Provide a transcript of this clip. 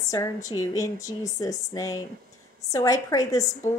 Concerns you in Jesus' name. So I pray this